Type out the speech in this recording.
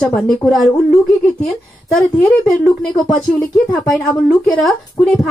भन्ने कुराहरू ऊ लुकेकी थिइन्। तर धेरै बेर लुक्नेको पछि उसले के थाहा पाइन्, अब लुकेर कुनै।